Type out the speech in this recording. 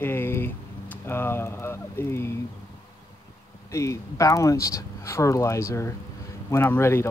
a balanced fertilizer when I'm ready to